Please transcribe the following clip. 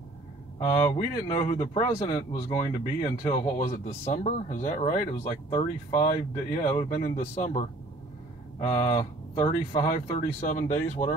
We didn't know who the president was going to be until, what was it, December? Is that right? It was like 35, yeah, it would have been in December. 35, 37 days, whatever.